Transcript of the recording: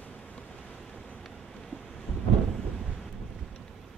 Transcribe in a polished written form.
(no speech)